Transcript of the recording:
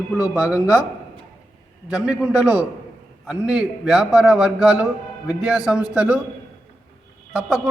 పిలుపులో భాగంగా జమ్మికుంటలో అన్ని వ్యాపార వర్గాలు, విద్యా సంస్థలు తప్పకుండా.